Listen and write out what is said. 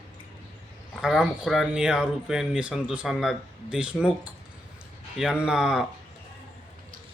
हरामखोरांनी, आरोपींनी संतोष अण्णा देशमुख यांना.